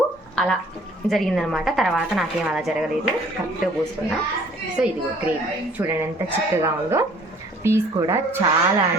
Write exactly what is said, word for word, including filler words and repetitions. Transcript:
అలా జరిగిందనమాట. తర్వాత నాకేం అలా జరగలేదు, కరెక్ట్గా పోసుకున్నా. సో ఇదిగో గ్రేవీ చూడండి ఎంత చిక్కగా ఉందో. పీస్ కూడా చాలా.